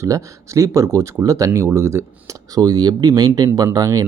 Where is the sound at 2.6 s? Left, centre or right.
Right.